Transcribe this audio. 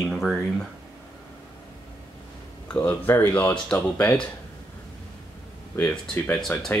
Room. Got a very large double bed with two bedside tables.